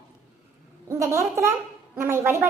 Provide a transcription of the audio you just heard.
இந்த நேரத்தில் நம்ம வழிபாடு.